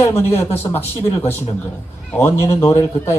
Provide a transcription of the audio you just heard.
할머니가 옆에서 막 시비를 거시는 거예요. 언니는 노래를 그따위.